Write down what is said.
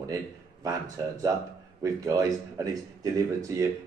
Van turns up with guys and it's delivered to you.